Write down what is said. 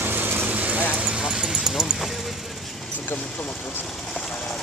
Ay, mapsum.